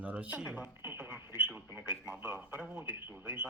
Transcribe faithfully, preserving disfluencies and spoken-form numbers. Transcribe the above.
На Росію. Рішили ми п'ятьма, да. Переводять все, заїжджаємо.